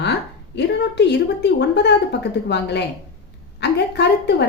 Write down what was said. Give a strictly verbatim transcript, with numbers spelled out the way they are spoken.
இருநூற்றி இருபத்தி ஒன்பதாவது பக்கத்துக்கு வாங்களேன். அங்க கருத்து.